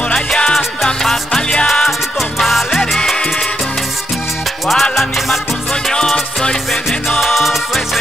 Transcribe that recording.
Por allá anda pataleando malherido, cual animal ponzoñoso y venenoso.